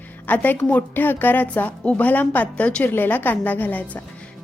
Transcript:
आता एक मोठ्या आकाराचा उभा लांब पातळ चिरलेला कांदा घालायचा.